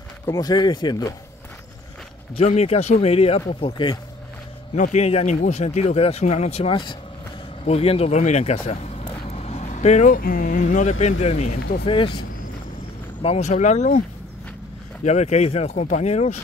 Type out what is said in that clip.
Como seguí diciendo, yo en mi caso me iría, pues porque no tiene ya ningún sentido quedarse una noche más pudiendo dormir en casa. Pero no depende de mí. Entonces vamos a hablarlo y a ver qué dicen los compañeros.